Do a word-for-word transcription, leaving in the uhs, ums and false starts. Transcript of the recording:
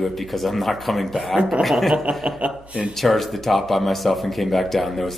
it because I'm not coming back. And charged the top by myself and came back down. There was